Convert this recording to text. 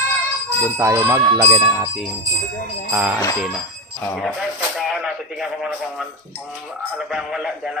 Doon tayo maglagay ng ating antenna. Pagka ano, titingnan ko muna kung ano ba ang wala dyan.